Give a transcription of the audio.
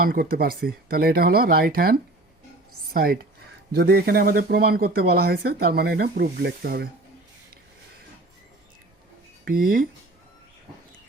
করতে পারছি। তাহলে এটা হলো right hand side. যদি এখানে আমাদের প্রমাণ করতে বলা হয়েছে, তার মানে এটা প্রুফ লিখতে হবে। পি।